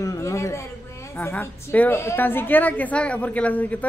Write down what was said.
No sé. Vergüenza, Ajá. Pero tan siquiera que salga, porque la suscriptora.